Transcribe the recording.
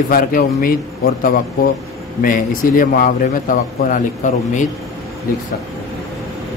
फ़र्क है उम्मीद और तवक्को में, इसीलिए मुहावरे में तवक्को ना लिखकर उम्मीद लिख सकते हैं।